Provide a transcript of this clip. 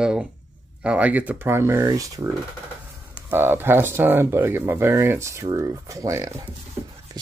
So I get the primaries through Pastime, but I get my variants through Clan.